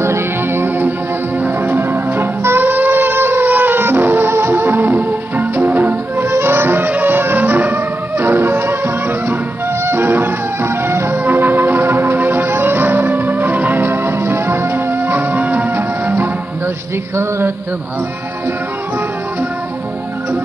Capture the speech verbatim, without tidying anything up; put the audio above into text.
Дожди хората.